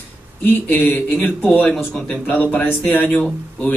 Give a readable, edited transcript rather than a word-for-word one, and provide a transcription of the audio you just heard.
Y en el POA hemos contemplado para este año